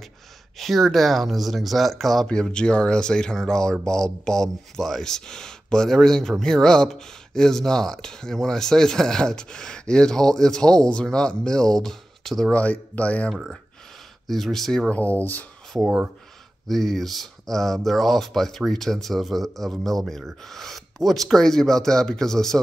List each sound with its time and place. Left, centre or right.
0.6 s speech: centre
2.2 s speech: centre
12.5 s speech: left
14.2 s speech: centre
14.9 s speech: left
16.6 s speech: centre